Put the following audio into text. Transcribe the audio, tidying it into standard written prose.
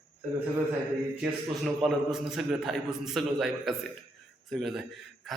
सगळं सगळंच आहे. चेस्टपासून, कॉलरपासून, सगळं, थाईपासून सगळंच आहे बरं का सेट, सगळंच आहे. खास.